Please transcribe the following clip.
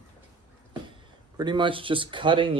Pretty much just cutting